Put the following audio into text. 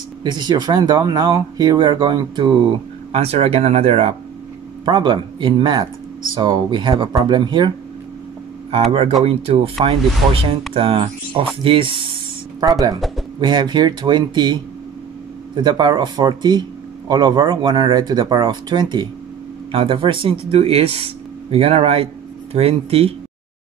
This is your friend Dom. Now here we are going to answer again another problem in math. So we have a problem here. We are going to find the quotient of this problem. We have here 20 to the power of 40 all over 100 to the power of 20. Now the first thing to do is we're gonna write 20.